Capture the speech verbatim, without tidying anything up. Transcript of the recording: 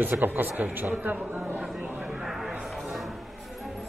Это кавказская овчарка.